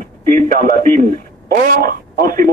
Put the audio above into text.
et dans l'abîme. Or, en ces